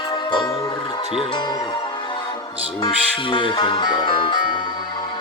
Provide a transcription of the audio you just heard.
Portier z uśmiechem balkon.